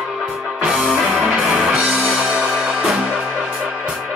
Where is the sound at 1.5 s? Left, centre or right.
Right.